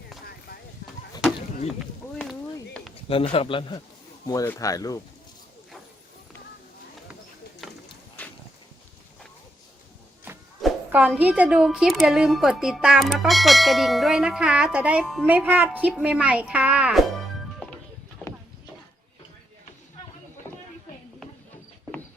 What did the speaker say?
อุ้ย ระนาบระนาบมัวแต่ถ่ายรูป ก่อนที่จะดูคลิปอย่าลืมกดติดตามแล้วก็กดกระดิ่งด้วยนะคะ จะได้ไม่พลาดคลิปใหม่ๆค่ะ